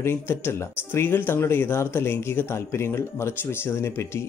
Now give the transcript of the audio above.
തെറ്റല്ല. സ്ത്രീകൾ തങ്ങളുടെ യഥാർത്ഥ ലൈംഗിക താല്പര്യങ്ങൾ മറച്ചുവെച്ചതിനെപ്പറ്റി.